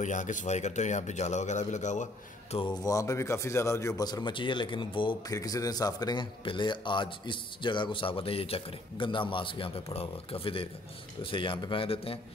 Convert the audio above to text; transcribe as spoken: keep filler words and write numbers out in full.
तो यहाँ की सफाई करते हैं। यहाँ पे जाला वगैरह भी लगा हुआ, तो वहाँ पे भी काफ़ी ज़्यादा जो बसर मची है, लेकिन वो फिर किसी दिन साफ़ करेंगे। पहले आज इस जगह को साफ़ करते हैं। ये चेक करें, गंदा मास्क यहाँ पे पड़ा हुआ काफ़ी देर का, तो इसे यहाँ पे फेंक देते हैं।